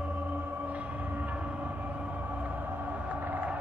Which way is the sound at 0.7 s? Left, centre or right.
Right.